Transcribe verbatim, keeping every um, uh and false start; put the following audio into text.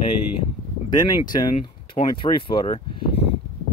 A Bennington twenty-three footer.